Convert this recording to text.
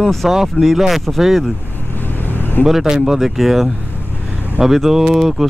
साफ नीला सफ़ेद, बड़े टाइम बाद देखे यार। अभी तो कुछ।